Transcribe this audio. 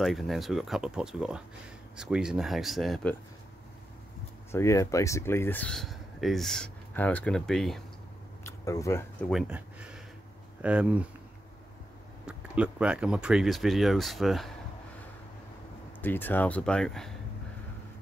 Saving them, so we've got a couple of pots we've got to squeeze in the house there. But so yeah, basically this is how it's going to be over the winter. Look back on my previous videos for details about